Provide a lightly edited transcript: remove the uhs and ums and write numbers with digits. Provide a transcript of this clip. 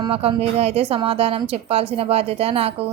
నమ్మకం లేదు. అయితే సమాధానం చెప్పాల్సిన బాధ్యత నాకు.